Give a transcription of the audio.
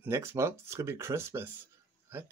Next month, it's going to be Christmas. I